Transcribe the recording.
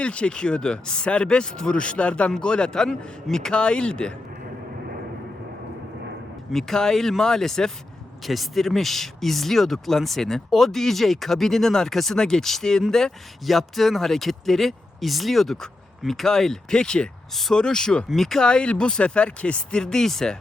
Çekiyordu. Serbest vuruşlardan gol atan Mikail'di. Mikail maalesef kestirmiş. İzliyorduk lan seni. O DJ kabininin arkasına geçtiğinde yaptığın hareketleri izliyorduk. Mikail. Peki soru şu. Mikail bu sefer kestirdiyse